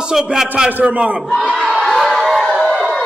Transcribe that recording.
Also baptized her mom.